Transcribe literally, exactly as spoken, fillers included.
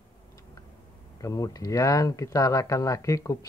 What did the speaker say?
Kemudian kita arahkan lagi.